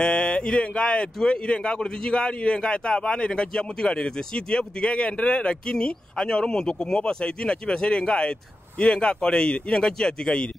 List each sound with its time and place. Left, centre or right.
0.0 s speech: centre